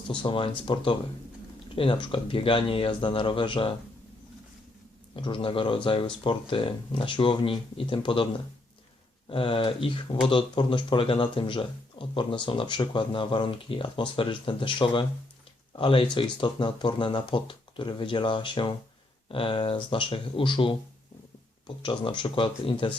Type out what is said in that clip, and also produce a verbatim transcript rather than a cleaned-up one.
Zastosowań sportowych, czyli na przykład bieganie, jazda na rowerze, różnego rodzaju sporty na siłowni i tym podobne. E, Ich wodoodporność polega na tym, że odporne są na przykład na warunki atmosferyczne deszczowe, ale i co istotne, odporne na pot, który wydziela się e, z naszych uszu podczas na przykład intensywnego.